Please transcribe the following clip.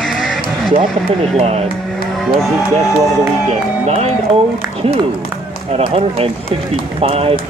So at the finish line, runs his best run of the weekend, 9:02 at 165.